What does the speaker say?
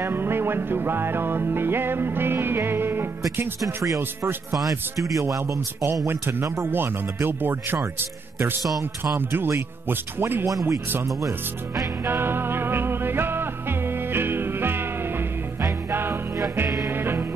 Family went to ride on the MTA. The Kingston Trio's first five studio albums all went to number one on the Billboard charts. Their song Tom Dooley was 21 weeks on the list. Hang down your head, hang down your head.